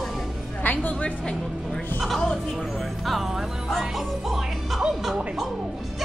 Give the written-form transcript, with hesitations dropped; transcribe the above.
Tangled, where's Tangled Cord? Oh, it went away. Oh, I went away. Oh boy. Oh boy. Oh.